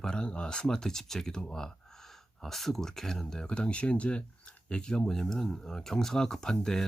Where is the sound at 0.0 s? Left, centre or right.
Centre.